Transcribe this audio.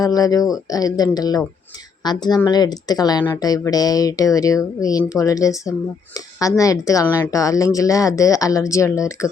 കളറിലൊരു ഇതുണ്ടല്ലോ, അത് നമ്മൾ എടുത്ത് കളയണം കേട്ടോ. ഇവിടെയായിട്ട് ഒരു വെയിൻ പോലൊരു സംഭവം, അത് എടുത്ത് കളയണം കേട്ടോ. അല്ലെങ്കിൽ അത് അലർജി ഉള്ളവർക്കൊക്കെ.